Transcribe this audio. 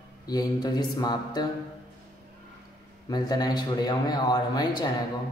यहीं तो जी समाप्त। मिलता नेक्स्ट वीडियो में, और हमारे चैनल को।